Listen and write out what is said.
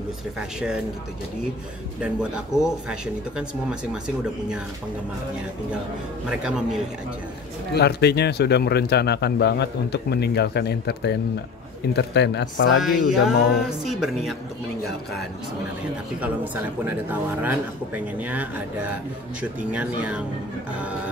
Industri fashion gitu. Jadi dan buat aku fashion itu kan semua masing-masing udah punya penggemarnya, tinggal mereka memilih aja. Artinya sudah merencanakan banget untuk meninggalkan entertain, apalagi Saya udah mau sih berniat untuk meninggalkan sebenarnya, tapi kalau misalnya pun ada tawaran, aku pengennya ada syutingan yang